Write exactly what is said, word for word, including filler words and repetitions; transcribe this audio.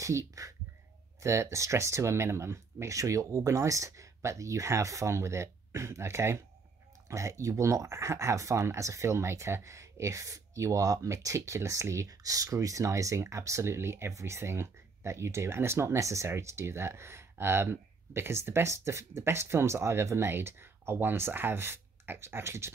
Keep the, the stress to a minimum. Make sure you're organized, but that you have fun with it, okay? Uh, you will not ha- have fun as a filmmaker if you are meticulously scrutinizing absolutely everything that you do. And it's not necessary to do that, um, because the best the, the best films that I've ever made are ones that have actually just